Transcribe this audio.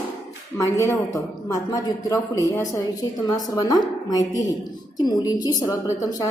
मांडलेलं होतं. महात्मा ज्योतिराव फुले या विषयी तुम्हाला सर्वांना माहिती आहे की मुलींची सर्वात प्रथम शाळा.